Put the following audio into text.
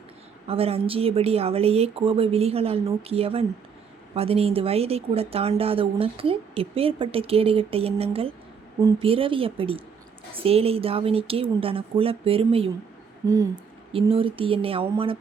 அவர் அஞ்சியபடி அவளையே கோப விழிகளால் நோக்கியவன், 15 வயதைக்கூடத் தாண்டாத உனக்கு எப்பேர்ப்பட்ட கேடுகெட்ட எண்ணங்கள்? உன் பிறவி அப்படி. சேலை தாவணிக்கே உண்டான குலப் பெருமையும். இன்னொருத்தி என்னை அவமான.